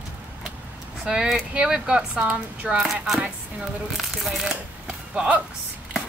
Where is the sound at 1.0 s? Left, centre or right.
Centre.